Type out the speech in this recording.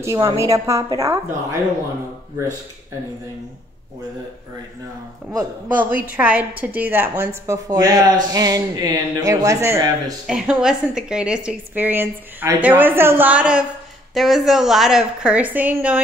Do you want me to pop it off? No, I don't want to risk anything with it right now. Well, we tried to do that once before. Yes, and it was a travesty. It wasn't the greatest experience. There was a lot of cursing going.